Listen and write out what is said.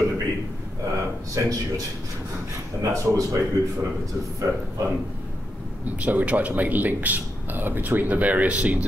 To be censured, and that's always quite good for a bit of fun. So we try to make links between the various scenes.